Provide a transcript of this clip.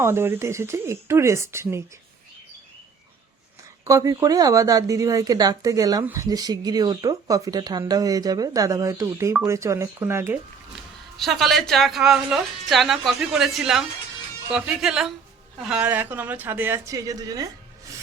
আমাদের বাড়িতে এসেছে, একটু রেস্ট নিক। কফি করে আবার দিদিভাইকে ডাকতে গেলাম যে শিগগিরই ওঠো, কফিটা ঠান্ডা হয়ে যাবে। দাদাভাই তো উঠেই পড়েছে অনেকক্ষণ আগে। সকালে চা খাওয়া হলো, চা না কফি করেছিলাম, কফি খেলাম। আর এখন আমরা ছাদে যাচ্ছি এই যে দুজনে।